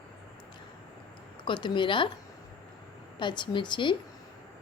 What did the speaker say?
కొత్తిమీర, పచ్చిమిర్చి.